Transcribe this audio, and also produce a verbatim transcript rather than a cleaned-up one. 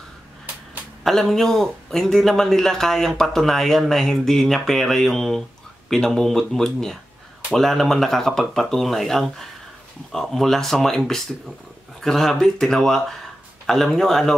Alam nyo, hindi naman nila kayang patunayan na hindi niya pera yung pinamumudmud niya. Wala naman nakakapagpatunay. Ang uh, mula sa mga imbestig... Grabe, tinawa. Alam nyo, ano.